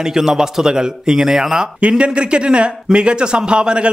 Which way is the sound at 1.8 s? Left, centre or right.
Right.